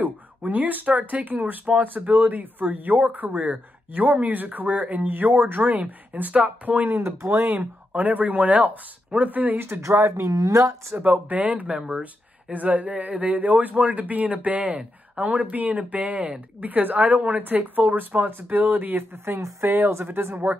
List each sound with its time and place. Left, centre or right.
0.0 s speech: right
9.8 s speech: right
11.0 s speech: right
19.3 s a woman's voice: right